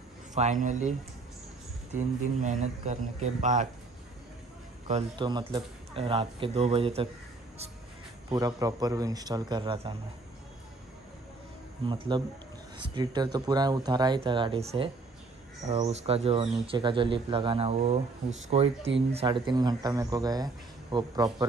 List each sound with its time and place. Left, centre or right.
0.3 s speech: right
2.0 s speech: right
4.8 s speech: right
8.3 s speech: centre
12.1 s speech: centre